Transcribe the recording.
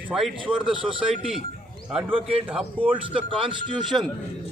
Fights for the society. Advocate upholds the constitution.